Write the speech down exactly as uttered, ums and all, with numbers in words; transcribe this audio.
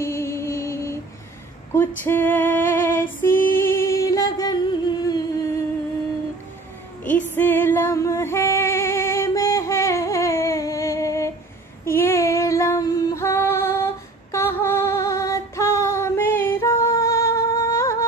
कुछ ऐसी लगन इस लम्हे में है, ये लम्हा कहाँ था मेरा।